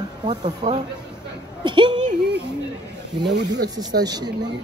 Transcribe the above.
What the fuck? You never do exercise shit, nigga.